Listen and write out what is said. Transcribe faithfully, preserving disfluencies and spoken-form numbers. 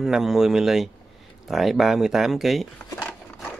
năm mươi mi li mét, tải ba mươi tám ki lô gam.